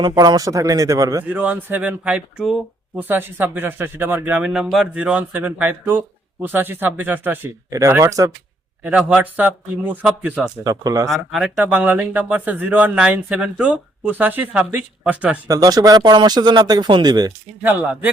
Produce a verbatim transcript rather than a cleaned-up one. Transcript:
কোনো পরামর্শ থাকলে নিতে পারবে। Zero one seven five two পঁচাশি ছাব্বিশ অষ্টাশি, এটা আমার গ্রামীণ number, zero one seven five two পঁচাশি ছাব্বিশ অষ্টাশি। এটা হোয়াটসঅ্যাপ? এটা হোয়াটসঅ্যাপ, ইমো সবকিছু আছে। সব খোলা আছে। আর আরেকটা বাংলা লিঙ্ক নাম্বার আছে zero one nine seven two পঁচাশি ছাব্বিশ অষ্টআশি। তাহলে দর্শক ভাইরা পরামর্শের জন্য আপনাকে ফোন দিবে। ইনশাল্লাহ। যে।